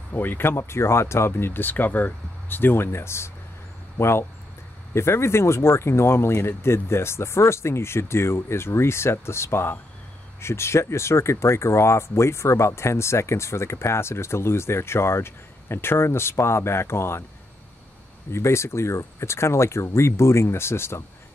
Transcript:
Or you come up to your hot tub and you discover it's doing this. Well, if everything was working normally and it did this, the first thing you should do is reset the spa. You should shut your circuit breaker off, wait for about 10 seconds for the capacitors to lose their charge, and turn the spa back on. It's kind of like you're rebooting the system.